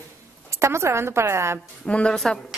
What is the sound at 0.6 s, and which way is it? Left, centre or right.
Speech, right.